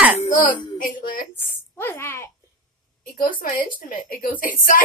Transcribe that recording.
Look, Angel. What's that? It goes to my instrument. It goes inside.